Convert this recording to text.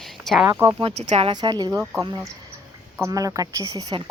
చాలా కోపం వచ్చి చాలాసార్లు ఇదిగో కొమ్మలు కట్ చేసేసాను.